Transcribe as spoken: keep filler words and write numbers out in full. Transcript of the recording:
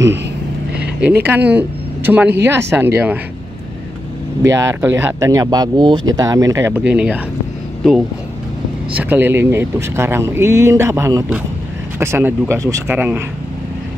Ini kan cuman hiasan dia mah, biar kelihatannya bagus ditanamin kayak begini ya. Tuh sekelilingnya itu sekarang indah banget tuh. Kesana juga tuh sekarang.